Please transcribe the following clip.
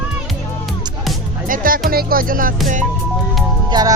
এটা এখন এই কয়জন আছে যারা।